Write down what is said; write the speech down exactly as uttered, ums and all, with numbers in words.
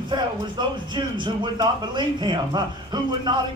Fell was those Jews who would not believe him, uh, who would not.